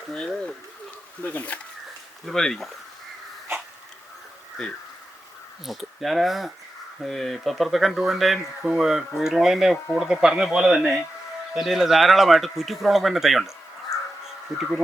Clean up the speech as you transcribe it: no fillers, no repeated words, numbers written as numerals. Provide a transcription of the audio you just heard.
അതായത് ഇതൊക്കെ ഉണ്ടോ, ഇതുപോലെ ഇരിക്കും. ഓക്കെ. ഞാൻ പെപ്പർത്തക്കൻ ടൂവിന്റെയും കുരുമുളകിന്റെ കൂടുതൽ പറഞ്ഞ പോലെ തന്നെ എന്റെ കയ്യിൽ ധാരാളമായിട്ട് കുറ്റിക്കുരുമുളകിന്റെ തൈയുണ്ട്. കുറ്റിക്കുരുമുളക്.